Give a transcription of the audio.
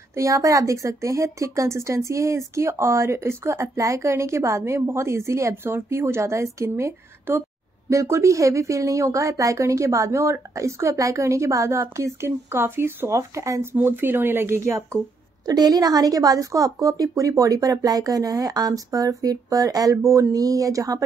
तो यहाँ पर आप देख सकते हैं थिक कंसिस्टेंसी है इसकी और इसको अप्लाई करने के बाद में बहुत इजीली एब्जॉर्ब भी हो जाता है स्किन में, तो बिल्कुल भी हैवी फील नहीं होगा अप्लाई करने के बाद में। और इसको अप्लाई करने के बाद आपकी स्किन काफ़ी soft and smooth feel होने लगेगी आपको। तो डेली नहाने के बाद इसको आपको अपनी पूरी बॉडी पर अप्लाई करना है, आर्म्स पर, फीट पर, एल्बो, नी या जहाँ पर।